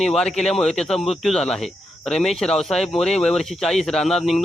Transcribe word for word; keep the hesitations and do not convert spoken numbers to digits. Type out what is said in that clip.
वार केल्यामुळे त्याचा मृत्यू झाला आहे. रमेश रावसाहेब मोरे, वयवर्षे चाळीस, राहणार निंगनूर.